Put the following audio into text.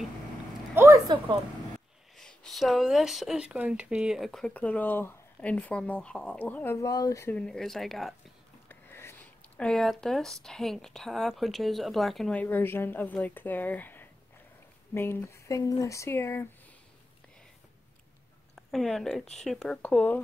Oh, it's so cold. So this is going to be a quick little informal haul of all the souvenirs I got. I got this tank top, which is a black and white version of like their main thing this year. And it's super cool.